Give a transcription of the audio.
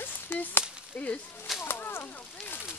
This is.